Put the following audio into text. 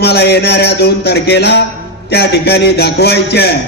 मला येणाऱ्या 2 तारखेला त्या ठिकाणी दाखवायचे आहे.